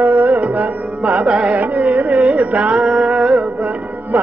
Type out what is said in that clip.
Ma pa ni ni da pa.